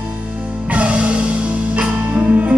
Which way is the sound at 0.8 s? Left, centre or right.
Right.